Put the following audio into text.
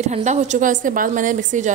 ठंडा हो चुका है। इसके बाद मैंने मिक्सी जार।